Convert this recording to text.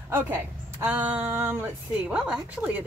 Okay, let's see. Well, actually, it